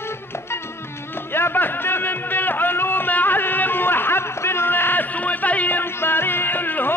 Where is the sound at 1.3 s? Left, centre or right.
Left.